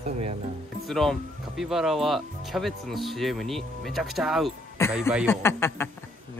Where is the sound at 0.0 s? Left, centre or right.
Right.